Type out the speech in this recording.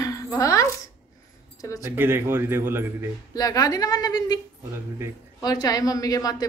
बस चलो लगी देखो, और देखो लग रही देख, लगा दी ना मैंने बिंदी, और लग रही देख। और चाहे मम्मी के माथे।